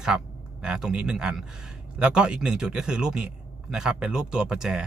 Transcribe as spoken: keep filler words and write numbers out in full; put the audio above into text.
ครับนะตรงนี้ หนึ่ง อัน แล้วก็อีก หนึ่ง จุดก็คือรูปนี้นะครับเป็นรูปตัวประแจ